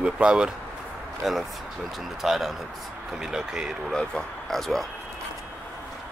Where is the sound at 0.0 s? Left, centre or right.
Centre.